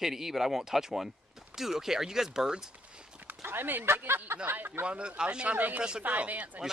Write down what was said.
Okay to eat, but I won't touch one. Dude, okay, are you guys birds? I made Megan eat five. No, you want to? I was trying to impress a girl. Ants.